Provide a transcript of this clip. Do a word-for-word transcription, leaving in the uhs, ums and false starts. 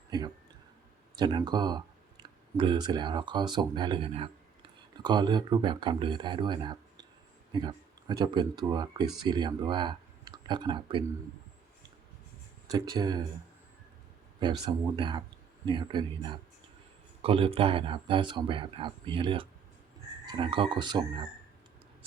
นะครับ จากนั้นก็เบลอเสร็จแล้วเราก็ส่งได้เลยนะครับ แล้วก็เลือกรูปแบบการเบลอได้ด้วยนะครับ นะครับก็จะเป็นตัว grid สี่เหลี่ยมหรือว่าลักษณะเป็น texture แบบ smooth นะครับนี่ครับตัวนี้นะครับ ก็เลือกได้นะครับได้ สอง แบบนะครับ มีให้เลือก จากนั้นก็กดส่งนะครับ